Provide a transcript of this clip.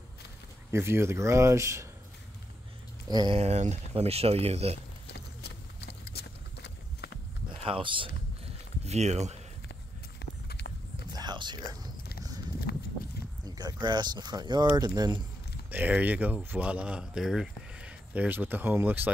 Your view of the garage, and let me show you the house view of the house here. You got grass in the front yard, and then there you go, voila, there's what the home looks like.